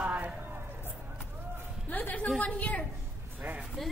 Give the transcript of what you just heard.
Look, there's no one here.